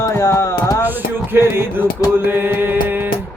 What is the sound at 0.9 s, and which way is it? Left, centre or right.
Music, right.